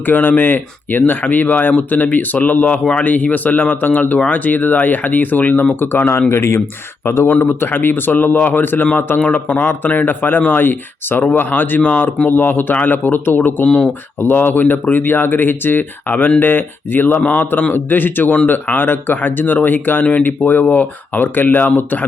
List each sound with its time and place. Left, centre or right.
0.0 s speech: left
7.6 s speech: left
12.3 s speech: left
13.7 s speech: centre
14.2 s speech: left